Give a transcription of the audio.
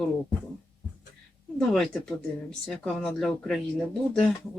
Року. Ну, давайте подивимося, яка вона для України буде.